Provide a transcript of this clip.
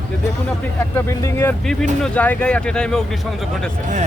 যে দেখুন আপনি, একটা বিল্ডিং এর বিভিন্ন জায়গায় এট এ টাইমে অগ্নিসংযোগ ঘটেছে।